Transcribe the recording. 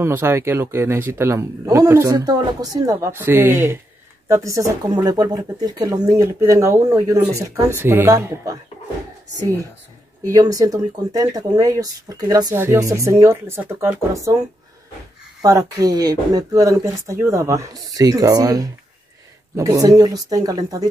Uno no sabe qué es lo que necesita la Uno persona. Necesita la cocina, va, porque da tristeza, como le vuelvo a repetir, que los niños le piden a uno y uno no se alcanza para darle, va. Sí. Y yo me siento muy contenta con ellos, porque gracias a Dios el Señor les ha tocado el corazón para que me puedan enviar esta ayuda, va. Sí, cabal. Sí. Y que el Señor los tenga alentaditos.